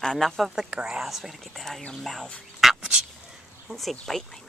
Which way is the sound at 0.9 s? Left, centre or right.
Centre.